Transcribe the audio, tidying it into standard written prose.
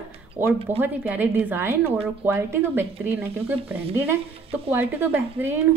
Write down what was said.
और बहुत ही प्यारे डिज़ाइन और क्वालिटी तो बेहतरीन है, क्योंकि ब्रांडेड है तो क्वालिटी तो बेहतरीन।